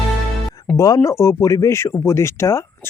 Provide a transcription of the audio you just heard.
বন ও পরিবেশ উপদেষ্টা।